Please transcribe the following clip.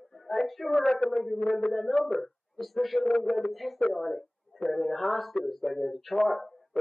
I extremely recommend you remember that number, especially when you're going to be tested on it. It's going to be in the hospital, it's going to be on the chart.